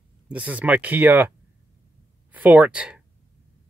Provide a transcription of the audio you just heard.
This is my Kia Forte.